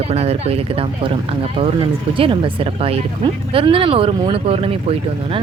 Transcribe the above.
சொக்கநாதர் கோயிலுக்கு தான் போகிறோம். அங்கே பௌர்ணமி பூஜை ரொம்ப சிறப்பாக இருக்கும். தொடர்ந்து நம்ம ஒரு 3 பௌர்ணமி போயிட்டு வந்தோம்னா